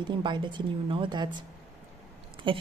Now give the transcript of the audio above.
By letting you know that if